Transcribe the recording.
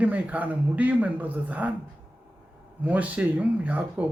மகிமை காண முடியும் என்பதுதான் மோசேயும் யாக்கோபும்.